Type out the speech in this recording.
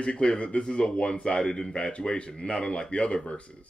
It clear that this is a one-sided infatuation, not unlike the other verses.